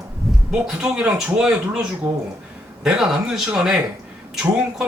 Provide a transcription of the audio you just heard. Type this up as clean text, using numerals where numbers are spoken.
뭐 구독이랑 좋아요 눌러주고 내가 남는 시간에 좋은